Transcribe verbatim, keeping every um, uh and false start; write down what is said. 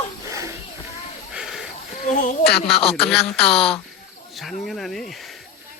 กลับมาออกกำลังต่อ ชันขนาดนี้